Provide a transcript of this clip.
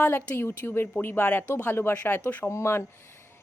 একটা ইউটিউবের পরিবার, এত ভালোবাসা, এত সম্মান।